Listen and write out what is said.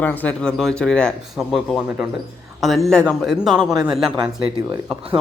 Translator എന്തോ ചെറിയൊരു സംഭവം ഇപ്പോൾ വന്നിട്ടുണ്ട്. അതെല്ലാം നമ്മൾ എന്താണോ പറയുന്നത് എല്ലാം ട്രാൻസ്ലേറ്റ് ചെയ്ത് വരും. അപ്പോൾ.